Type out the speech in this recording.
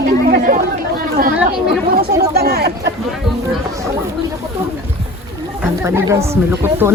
Ang pani guys, milukuton.